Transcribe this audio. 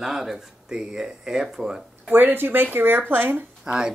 Out of the airport. Where did you make your airplane? I